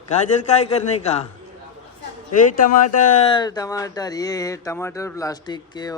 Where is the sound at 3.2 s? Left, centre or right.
Centre.